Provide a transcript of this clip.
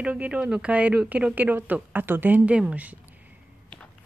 ケロケロのカエル、ケロケロと、あとでんでん虫。